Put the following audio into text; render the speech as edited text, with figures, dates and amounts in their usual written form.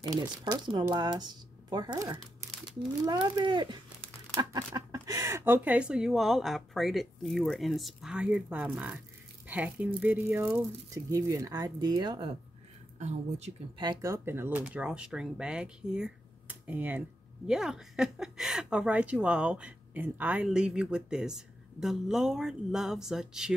And it's personalized for her. Love it. Okay, so you all, I pray that you were inspired by my packing video to give you an idea of what you can pack up in a little drawstring bag here. And yeah. All right, you all, and I leave you with this. The Lord loves a cheerful